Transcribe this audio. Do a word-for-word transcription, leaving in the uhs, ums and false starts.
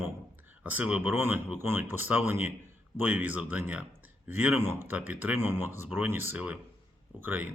А сили оборони виконують поставлені бойові завдання. Віримо та підтримуємо Збройні Сили України.